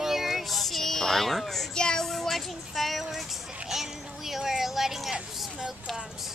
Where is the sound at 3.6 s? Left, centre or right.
Centre.